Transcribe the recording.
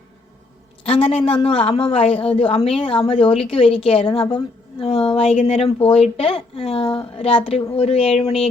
അങ്ങനെ ഇന്നൊന്നും അമ്മ ജോലിക്ക് പോയിരിക്കുകയായിരുന്നു. അപ്പം വൈകുന്നേരം പോയിട്ട് രാത്രി ഒരു 7 മണി.